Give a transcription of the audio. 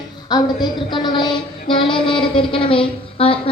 അവിടുത്തെ തൃക്കണ്ണുകളെ ഞങ്ങളെ നേരെ തിരിക്കണമേ.